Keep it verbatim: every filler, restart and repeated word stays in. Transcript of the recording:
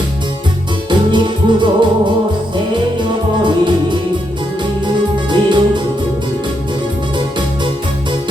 꽃잎으로 새겨버린 그리운 이름을.